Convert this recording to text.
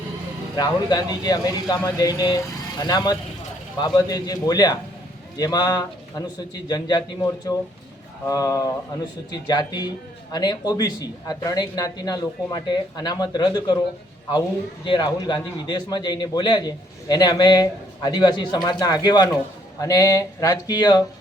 રાહુલ ગાંધી જે અમેરિકામાં જઈને અનામત બાબતે જે બોલ્યા, જેમાં અનુસૂચિત જનજાતિ મોરચો, અનુસૂચિત જાતિ અને ઓબીસી, આ ત્રણેય જ્ઞાતિના લોકો માટે અનામત રદ કરો, આવું જે રાહુલ ગાંધી વિદેશમાં જઈને બોલ્યા છે, એને અમે આદિવાસી સમાજના આગેવાનો અને રાજકીય